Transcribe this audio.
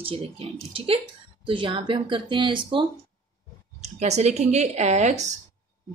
नीचे लेके आएंगे, ठीक है। तो यहाँ पे हम करते हैं इसको कैसे लिखेंगे, x।